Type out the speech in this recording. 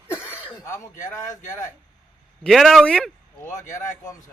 હા, હું ઘેર આવ્યો, ઘેર આય. ઘેર આવું એમ? ઓવા, ઘેર આય, કોમ છે.